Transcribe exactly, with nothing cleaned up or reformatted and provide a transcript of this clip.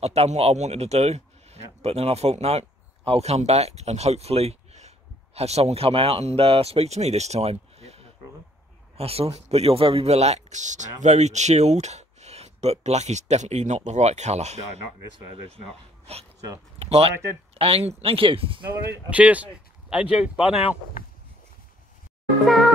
I've done what I wanted to do, Yeah. but then I thought, no, I'll come back and hopefully have someone come out and uh, speak to me this time. Yeah, no problem. That's all. But you're very relaxed, very chilled, but black is definitely not the right colour. No, not in this weather, it's not. So, right. All right then. And thank you. No worries. Cheers. And you. Bye now.